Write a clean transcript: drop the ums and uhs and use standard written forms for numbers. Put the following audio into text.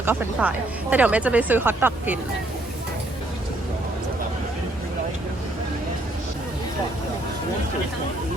ก็เฟรนช์ฟรายแต่เดี๋ยวเมย์จะไปซื้อฮอทดอกกิน